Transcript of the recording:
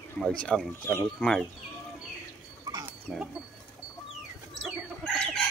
ខ្មៅឆ្អឹងឆ្អឹងវាខ្មៅបាទ។